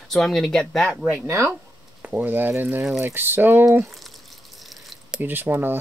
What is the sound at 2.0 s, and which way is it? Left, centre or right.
Speech, right.